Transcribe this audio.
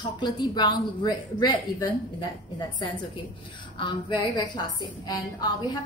Chocolatey brown, red even in that sense, okay. Very, very classic. And we have